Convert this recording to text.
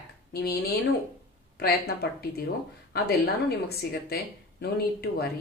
ನೀವೇನೇನು ಪ್ರಯತ್ನ ಪಟ್ಟಿದ್ದೀರೋ ಅದೆಲ್ಲಾನು ನಿಮಗೆ ಸಿಗತ್ತೆ. No need to worry.